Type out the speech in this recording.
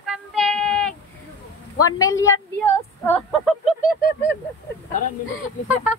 Kambing! 1 million views. Tara, nindot.